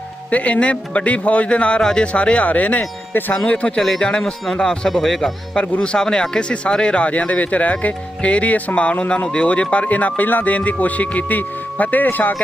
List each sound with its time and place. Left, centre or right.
0.3 s speech: left; by 2.0 s centre
2.1 s speech: left
3.1 s speech: left
3.4 s speech: left
3.8 s speech: centre
5.8 s speech: centre; by 12.4 s left